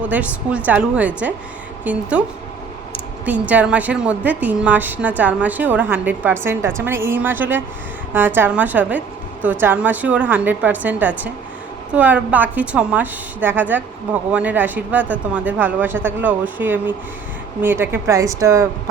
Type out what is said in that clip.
ওদের স্কুল চালু হয়েছে, কিন্তু 3-4 মাসের মধ্যে, 3 মাস না 4 মাসে ওর 100% আছে। মানে এই মাস হলে 4 মাস হবে, তো 4 মাসই ওর 100% আছে। তো আর বাকি 6 মাস দেখা যাক, ভগবানের আশীর্বাদ আর তোমাদের ভালোবাসা থাকলে অবশ্যই আমি মেয়েটাকে প্রাইজটা।